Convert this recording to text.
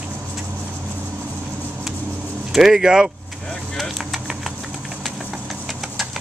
There you go. Yeah, good.